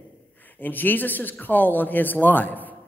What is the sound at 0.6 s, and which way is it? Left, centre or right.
A woman's voice, left.